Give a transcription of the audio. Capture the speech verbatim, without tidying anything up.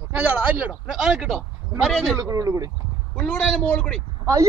ഞാൻ ചാടാ. ഇല്ലട്ടോ, അങ്ങനെ കിട്ടോ. ഉള്ളു കൂടി. ഉള്ളൂടെ മോളിൽ കൂടി.